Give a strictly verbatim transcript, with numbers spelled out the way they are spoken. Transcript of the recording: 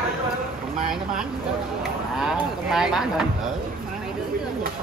Còn mai nó bán. À, con mai bán rồi. Ừ.